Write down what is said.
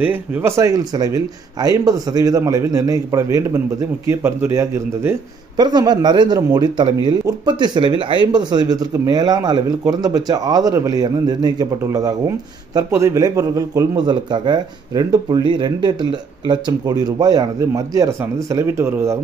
விவசாயிகள் செலவில் 50% அளவில் நிர்ணயிக்கப்பட வேண்டும் என்பது முக்கிய பரிந்துரையாக இருந்தது. பிரதமர் நரேந்திர மோடி தலைமையில் உற்பத்தி செலவில் 50% மேலான அளவில் குறைந்தபட்ச ஆதரவு விலையான நிர்ணயிக்கப்பட்டுள்ளதாகவும், தற்போது விளைபொருட்கள் கொள்முதலுக்காக 2.28 லட்சம் கோடி ரூபாயானது மத்திய அரசானது செலவிட்டு வருவதாகவும்.